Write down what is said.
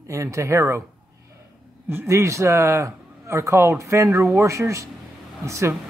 and Tejero. These are called fender washers. It's a